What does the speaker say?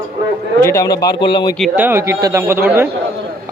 যেটা আমরা বার করলাম ওই কিটটার দাম কত পড়বে?